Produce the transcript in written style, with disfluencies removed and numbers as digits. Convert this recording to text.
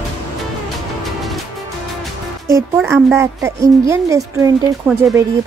এরপর আমরা একটা ইন্ডিয়ান রেস্টুরেন্টের খোঁজে বেরিয়ে